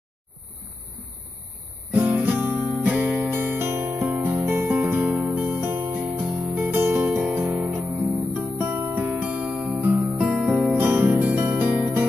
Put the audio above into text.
(no speech)